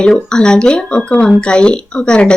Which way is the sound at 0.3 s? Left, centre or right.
Centre.